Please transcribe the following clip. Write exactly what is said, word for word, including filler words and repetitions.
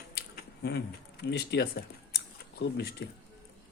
হুম, মিষ্টি আছে, খুব মিষ্টি।